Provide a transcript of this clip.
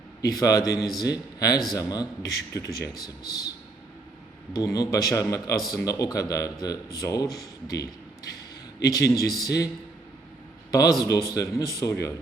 İfadenizi her zaman düşük tutacaksınız. Bunu başarmak aslında o kadar da zor değil. İkincisi, bazı dostlarımız soruyor.